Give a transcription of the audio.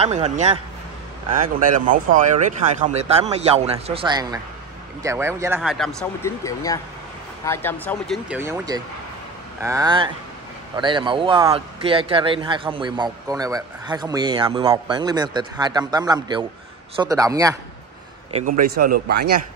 Màn hình nha. Còn đây là mẫu Ford Everest 2008 máy dầu nè, số sàn nè. Em chào bán giá là 269 triệu nha. 269 triệu nha quý chị. Rồi đây là mẫu Kia Carens 2011, con này 2011 bản limited 285 triệu, số tự động nha. Em cũng đi sơ lược bãi nha.